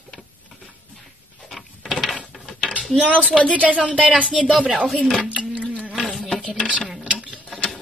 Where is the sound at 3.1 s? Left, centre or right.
Left.